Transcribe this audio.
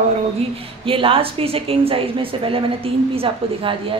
होगी। ये last piece है किंग साइज़ में, इससे पहले मैंने 3 पीस आपको दिखा दिया है।